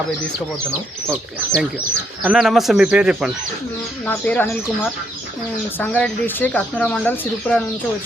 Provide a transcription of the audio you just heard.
50 తీసుకుపోతున్నాం. Okay, thank you అన్న. నమస్తే, మీ పేరు చెప్పండి. నా పేరు అనిల్ కుమార్. నేను సంగారెడ్డి డిస్ట్రిక్ట్ హత్నూర మండల్ సిరిపుర నుంచి.